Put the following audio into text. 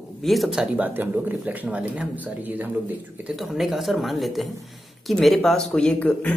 ये सब सारी बातें हम लोग रिफ्लेक्शन वाले में हम सारी चीज़ें हम लोग देख चुके थे। तो हमने कहा सर मान लेते हैं कि मेरे पास कोई एक